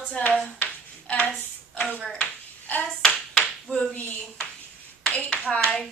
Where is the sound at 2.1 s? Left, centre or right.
Left.